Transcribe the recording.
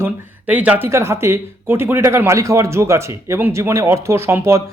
তাই এই জাতিকার হাতে কোটি কোটি টাকার মালিক হওয়ার যোগ আছে এবং জীবনে অর্থ, সম্পদ।